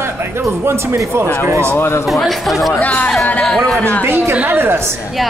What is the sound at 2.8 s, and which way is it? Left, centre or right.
Speech, left.